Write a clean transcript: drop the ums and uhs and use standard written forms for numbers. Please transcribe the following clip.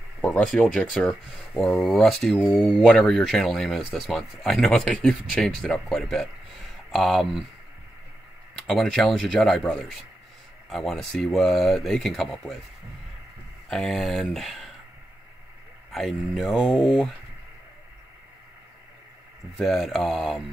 Or Rusty Old Jixer, or Rusty whatever your channel name is this month. I know that you've changed it up quite a bit. I want to challenge the Jedi Brothers. I want to see what they can come up with. And I know that